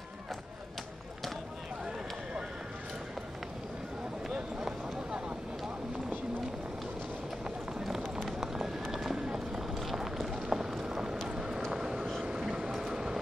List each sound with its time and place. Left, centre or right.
4.3 s a sound: right
8.3 s run: centre
8.9 s clip-clop: centre
9.8 s run: centre
10.5 s a sound: centre
11.2 s vehicle: centre